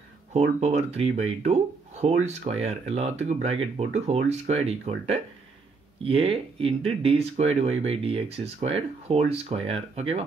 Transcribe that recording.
Whole power 3 by 2 whole square, எல்லாத்துக்கும் bracket போட்டு whole square equal to a into d squared y by dx squared whole square. ஓகேவா?